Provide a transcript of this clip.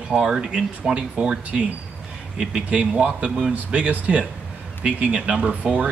Hard in 2014. It became Walk the Moon's biggest hit, peaking at number 4.